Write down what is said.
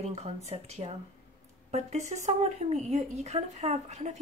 Concept here. But this is someone whom you kind of have, I don't know if